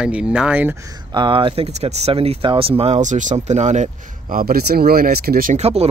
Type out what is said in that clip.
99. I think it's got 70,000 miles or something on it, but it's in really nice condition. Couple little